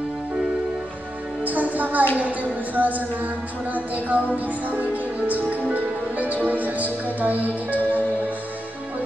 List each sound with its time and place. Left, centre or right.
1.4 s music: right
2.1 s speech: right